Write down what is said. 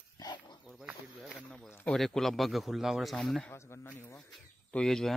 और भाई फिर जो है गन्ना बोया और एक कुलाबा खुला और सामने गन्ना नहीं हुआ। तो ये जो है।